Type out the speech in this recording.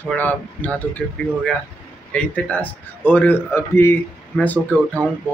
थोड़ा नहा धो के फ्री हो गया, यही थे टास्क। और अभी मैं सो के उठा हूँ।